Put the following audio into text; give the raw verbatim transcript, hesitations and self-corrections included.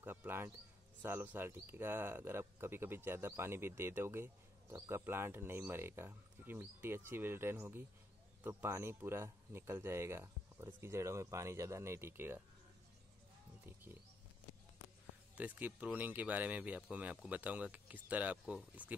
आपका प्लांट सालों साल टिकेगा। अगर आप कभी कभी ज़्यादा पानी भी दे दोगे तो आपका प्लांट नहीं मरेगा, क्योंकि मिट्टी अच्छी वेल ड्रेन होगी तो पानी पूरा निकल जाएगा और इसकी जड़ों में पानी ज़्यादा नहीं टिकेगा। देखिए, तो इसकी प्रूनिंग के बारे में भी आपको मैं आपको बताऊंगा कि किस तरह आपको इसकी।